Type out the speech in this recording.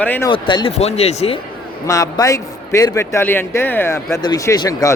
ఎవరైనా ఓ తల్లి ఫోన్ చేసి మా అబ్బాయికి పేరు పెట్టాలి అంటే పెద్ద విశేషం కాదు.